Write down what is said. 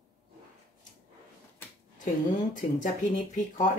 ถึงจะพินิจพิเคราะห์